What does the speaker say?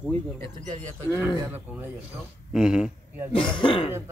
Estos ya estoy cambiando con ellos yo. Y algunos.